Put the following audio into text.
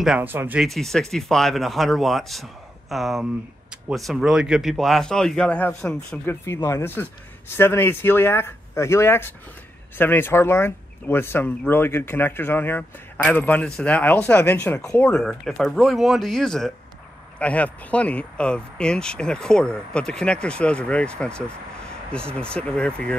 Bounce on JT65 and 100 watts. With some really good people asked, oh, you got to have some good feed line. This is 7/8 Heliax, 7/8 hardline with some really good connectors on here. I have abundance of that. I also have 1.25 inch. If I really wanted to use it, I have plenty of 1.25 inch, but the connectors for those are very expensive. This has been sitting over here for years.